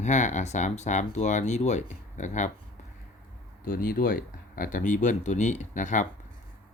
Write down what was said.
5 อ่ะ3 3 ตัวนี้ด้วยนะครับ ตัวนี้ด้วยอาจจะมีเบิ้ลตัวนี้นะครับ